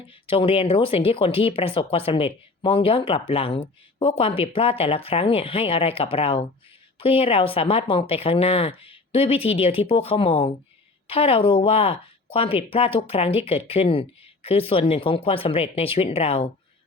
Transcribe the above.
จงเรียนรู้สิ่งที่คนที่ประสบความสำเร็จมองย้อนกลับหลัง ว่าความผิดพลาดแต่ละครั้งเนี่ยให้อะไรกับเรา เพื่อให้เราสามารถมองไปข้างหน้า ด้วยวิธีเดียวที่พวกเขามอง ถ้าเรารู้ว่าความผิดพลาดทุกครั้งที่เกิดขึ้น คือส่วนหนึ่งของความสำเร็จในชีวิตเรา